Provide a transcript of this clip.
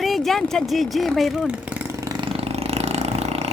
Dyan sa GG, mayroon.